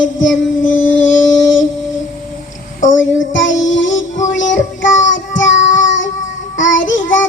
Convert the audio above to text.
നീയേ. ഒരു തൈ കുളിർക്കാറ്റായി അരിക.